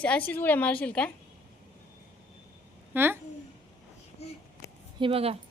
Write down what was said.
अशीच उड्या मारशील का? हां, हे बघा.